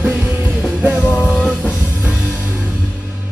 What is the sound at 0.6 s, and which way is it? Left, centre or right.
Music, centre.